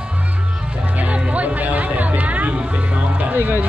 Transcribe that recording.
จะให้แล้วแต่เป็นพี่เป็นน้องกัน นี่ก็